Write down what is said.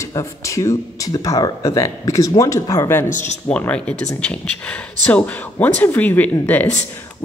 Of 2 to the power of n, because 1 to the power of n is just 1, right? It doesn't change. So once I've rewritten this,